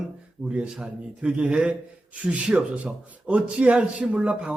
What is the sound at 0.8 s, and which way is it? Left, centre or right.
Speech, centre.